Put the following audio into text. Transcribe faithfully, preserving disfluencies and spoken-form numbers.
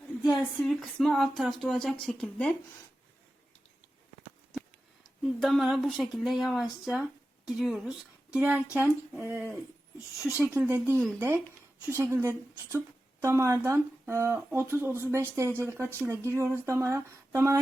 Diğer sivri kısmı alt tarafta olacak şekilde damara bu şekilde yavaşça giriyoruz. Girerken e, şu şekilde değil de şu şekilde tutup damardan e, otuz otuz beş derecelik açıyla giriyoruz damara. Damara.